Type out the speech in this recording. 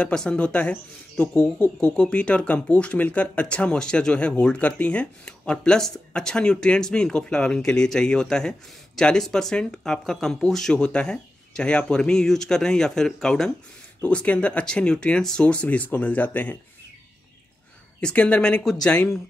पसंद होता है, तो कोकोपीट और कंपोस्ट मिलकर अच्छा मॉइस्चर जो है होल्ड करती हैं और प्लस अच्छा न्यूट्रिएंट्स भी इनको फ्लावरिंग के लिए चाहिए होता है। 40% आपका कंपोस्ट जो होता है, चाहे आप वर्मी यूज कर रहे हैं या फिर काउडंग, तो उसके अंदर अच्छे न्यूट्रिएंट सोर्स भी इसको मिल जाते हैं। इसके अंदर मैंने कुछ जाइम